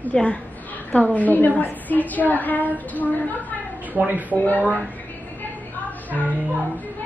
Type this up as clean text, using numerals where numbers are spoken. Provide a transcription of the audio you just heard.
Ya todo lo demás. You know what seats y'all have tomorrow? 24 and